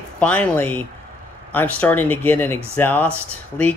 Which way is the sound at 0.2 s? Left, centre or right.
Centre.